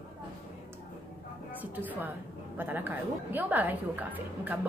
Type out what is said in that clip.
Si toutfwa ou pa ta lakay ou, gen yon bagay ke ou ka fè. M ka ba.